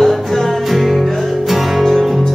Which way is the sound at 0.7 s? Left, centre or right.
Centre.